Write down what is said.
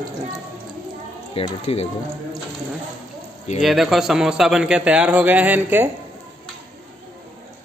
Quality देखो। ये देखो समोसा बनके तैयार हो गए हैं इनके।